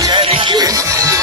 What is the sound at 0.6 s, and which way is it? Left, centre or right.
Music, right.